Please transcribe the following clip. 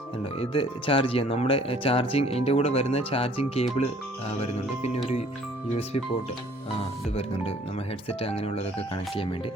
ഉണ്ടോ, ഇത് ചാർജ് ചെയ്യാം. നമ്മുടെ ചാർജിങ് ഇതിന്റെ കൂടെ വരുന്ന ചാർജിങ് കേബിൾ വരുന്നുണ്ട്. പിന്നെ ഒരു USB port ഇത് വരുന്നുണ്ട്, നമ്മൾ ഹെഡ്സെറ്റ് അങ്ങനെയുള്ളതൊക്കെ കണക്ട് ചെയ്യാൻ വേണ്ടി.